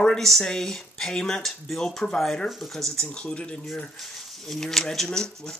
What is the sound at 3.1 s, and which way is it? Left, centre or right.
Speech, left.